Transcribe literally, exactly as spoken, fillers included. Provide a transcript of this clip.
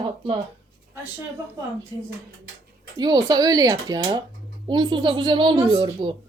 Abla. Aşağıya bak bakalım teyze. Yoksa öyle yap ya. Unsuz da güzel olmuyor bu.